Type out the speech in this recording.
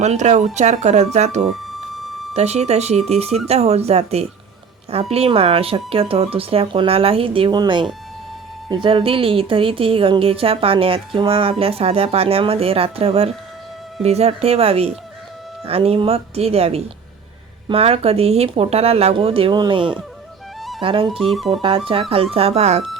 मंत्र उच्चार करत जातो तशी तशी ती सिद्ध होत जाते. आपली माळ शक्यतो दुसऱ्या कोणालाही देऊ नये. जर दिली तरी ती गंगेच्या पाण्यात किंवा आपल्या साध्या पाण्यामध्ये रात्रभर भिजत ठेवावी आणि मग ती द्यावी. माळ कधीही पोटाला लागू देऊ नये, कारण की पोटाच्या खालचा भाग.